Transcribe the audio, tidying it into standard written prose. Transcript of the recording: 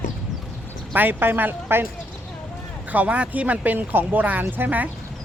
ไปมาไป เขาว่าที่มันเป็นของโบราณใช่ไหม?